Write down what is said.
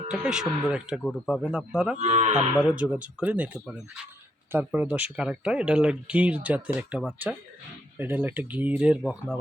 টাকায় সুন্দর একটা গরু পাবেন আপনারা, নাম্বারে যোগাযোগ করে নিতে পারেন। তারপরে দর্শক আরেকটা, এটা হলো গির জাতের একটা বাচ্চা, এটা হলো একটা গিরের বকনা।